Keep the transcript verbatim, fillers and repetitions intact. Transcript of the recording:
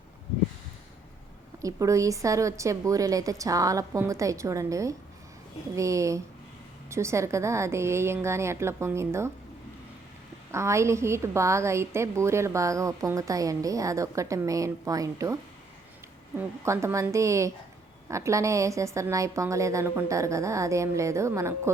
ఇప్పుడు ఈసారి వచ్చే బూరెలు అయితే చాలా పొంగుతాయి చూడండి. ఇవి చూశారు కదా, అది వేయంగానే ఎట్లా పొంగిందో. ఆయిల్ హీట్ బాగా అయితే బూరెలు బాగా పొంగుతాయండి, అదొక్కటే మెయిన్ పాయింట్. కొంతమంది అట్లానే వేసేస్తారు, నాయి పొంగలేదు అనుకుంటారు కదా, అదేం లేదు. మనం.